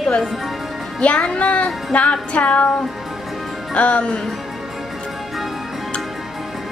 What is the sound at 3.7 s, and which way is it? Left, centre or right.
Music, left.